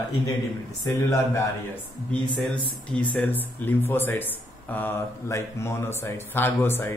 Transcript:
Innate immunity, cellular barriers, B cells, T cells, lymphocytes like monocytes, phagocytes.